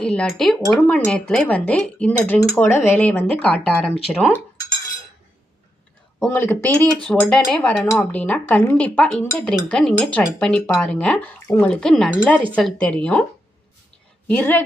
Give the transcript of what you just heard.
இல்லாட்டி 1 மணி நேரத்துலேயே வந்து இந்த ட்ரிங்க்கோட வேலையை வந்து காட்ட ஆரம்பிச்சிரும். உங்களுக்கு பீரியட்ஸ் உடனே வரணும் அப்படின்னா கண்டிப்பாக இந்த ட்ரிங்க்கை நீங்கள் ட்ரை பண்ணி பாருங்கள். உங்களுக்கு நல்ல ரிசல்ட் தெரியும்.